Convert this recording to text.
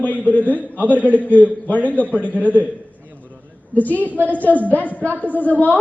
விருது அவர்களுக்கு வழங்கப்படுகிறது. The Chief Minister's Best Practices Award.